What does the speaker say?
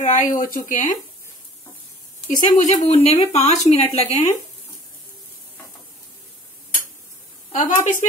Fry हो चुके हैं। इसे मुझे भूनने में 5 मिनट लगे हैं। अब आप इसमें